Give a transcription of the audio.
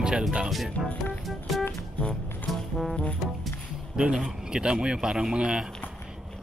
Masyadong tao din. Doon, oh, kita mo yung parang mga